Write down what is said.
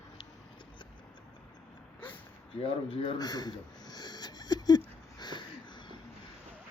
Ciğerim ciğerini sokacağım.